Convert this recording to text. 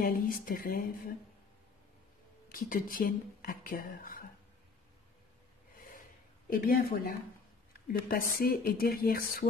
Réalise tes rêves qui te tiennent à cœur. Et bien voilà, le passé est derrière soi.